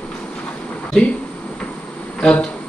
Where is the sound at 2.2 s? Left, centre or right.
Centre.